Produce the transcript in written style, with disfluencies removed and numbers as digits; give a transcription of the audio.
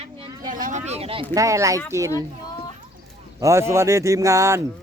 ได้อะไรกิน สวัสดีทีมงาน